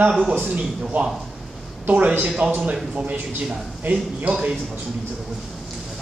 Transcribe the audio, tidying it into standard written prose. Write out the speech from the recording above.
那如果是你的话，多了一些高中的 information 进来，哎，你又可以怎么处理这个问题？